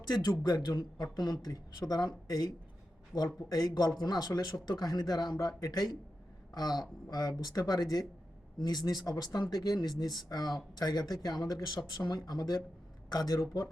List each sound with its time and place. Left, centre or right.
0.1 s speech: left
3.1 s speech: centre
3.5 s speech: left